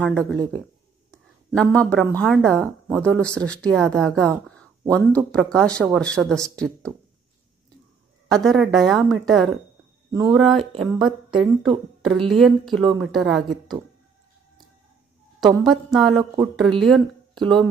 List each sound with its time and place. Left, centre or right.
0.0 s a woman's voice: centre
1.1 s a sound: centre
1.8 s a woman's voice: centre
8.3 s a woman's voice: centre
10.1 s speech: centre
10.4 s a woman's voice: centre
15.6 s a woman's voice: centre